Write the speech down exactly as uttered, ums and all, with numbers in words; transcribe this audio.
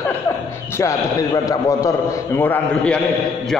Jatane sepeda motor ora duwene.